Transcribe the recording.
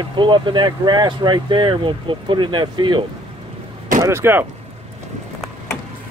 Pull up in that grass right there, and we'll put it in that field. All right, let's go.